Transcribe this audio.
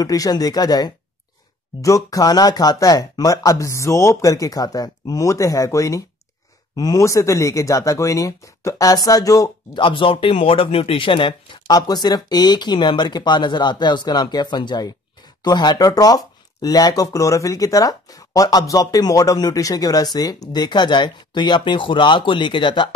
Nutrition देखा जाए, जो खाना खाता है मगर अब्जॉर्ब करके खाता है, मुंह तो है कोई नहीं, मुंह से तो लेके जाता कोई नहीं है। तो ऐसा जो absorptive mode of nutrition है आपको सिर्फ एक ही मेंबर के पास नजर आता है, उसका नाम क्या है? फंजाई। तो heterotroph lack of chlorophyll की तरह और absorptive mode of nutrition की वजह से देखा जाए तो ये अपनी खुराक को लेके जाता है।